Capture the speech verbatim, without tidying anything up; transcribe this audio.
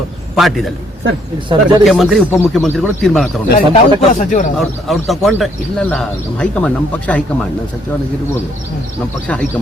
ಪಾರ್ಟಿದಲ್ಲಿ ಮುಖ್ಯಮಂತ್ರಿ, ಉಪಮುಖ್ಯಮಂತ್ರಿಗಳು ತೀರ್ಮಾನ ತಗೊಂಡ್ರು. ಅವ್ರು ಅವ್ರು ತಗೊಂಡ್ರೆ, ಇಲ್ಲಲ್ಲ, ನಮ್ಮ ಹೈಕಮಾಂಡ್, ನಮ್ಮ ಪಕ್ಷ ಹೈಕಮಾಂಡ್, ನಾನು ಸಚಿವನಾಗಿರ್ಬೋದು, ನಮ್ಮ ಪಕ್ಷ ಹೈಕಮಾಂಡ್.